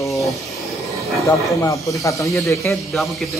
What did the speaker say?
तो डब को मैं आपको दिखाता हूँ। ये देखें डब कितने।